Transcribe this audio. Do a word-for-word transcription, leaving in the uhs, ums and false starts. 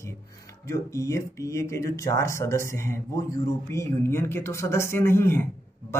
जो E F T A के जो चार सदस्य हैं वो यूरोपीय यूनियन के तो सदस्य नहीं हैं।